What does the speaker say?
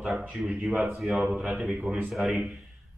Tak či už diváci alebo traťoví komisári.